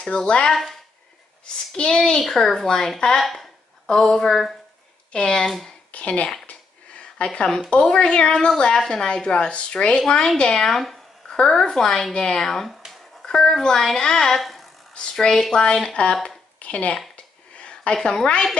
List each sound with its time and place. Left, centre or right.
0.5 s a woman's voice: centre
3.3 s a sound: centre
3.9 s a woman's voice: centre
5.9 s a woman's voice: left
10.7 s a sound: centre
11.3 s a woman's voice: centre
15.5 s speech: centre
17.6 s a sound: left
18.0 s a woman's voice: centre